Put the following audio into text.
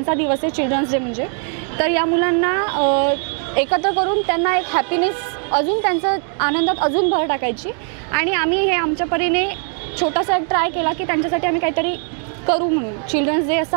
दिवस आहे children's day म्हणजे, तर या मुलांना एकत्र करून त्यांना एक हॅपीनेस अजून त्यांचं आनंदात अजून भर टाकायची आणि आम्ही हे आमच्या परीने छोटासा एक ट्राय केला की त्यांच्यासाठी आम्ही काहीतरी करू म्हणून चिल्ड्रन्स डे असा.